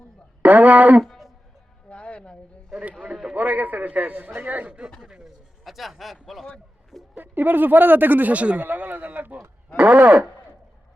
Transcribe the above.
টাঙ্গাই। পরে গেছে শেষ। এবার পরে যাতে কিন্তু শেষ হয়ে যাবে। বলো।